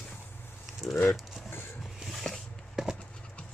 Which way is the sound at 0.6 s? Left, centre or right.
Centre.